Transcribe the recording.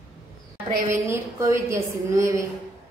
Prevenir COVID-19.